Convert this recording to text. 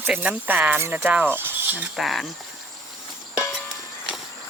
เป๋นน้ำตาลนะเจ้า น้ำตาล